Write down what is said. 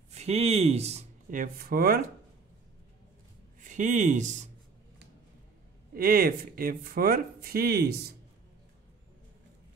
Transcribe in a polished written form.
Fish, F for fish. F, F for fish.